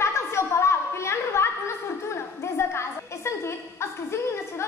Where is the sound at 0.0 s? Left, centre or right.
Left.